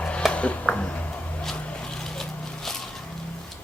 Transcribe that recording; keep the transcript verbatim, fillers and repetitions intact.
ปึ๊บ